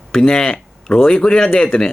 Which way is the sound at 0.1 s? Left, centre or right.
Centre.